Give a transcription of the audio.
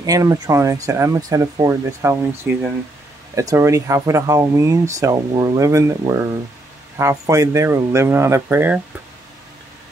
Animatronics that I'm excited for this Halloween season. It's already halfway to Halloween, so we're halfway there, we're living on a prayer.